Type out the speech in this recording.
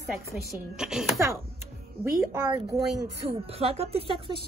Sex machine. So we are going to plug up the sex machine.